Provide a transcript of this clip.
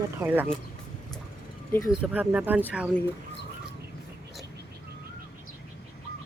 ถอยหลัง นี่คือสภาพหน้าบ้านเช้านี้